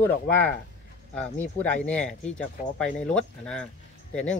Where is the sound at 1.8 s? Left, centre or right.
Centre.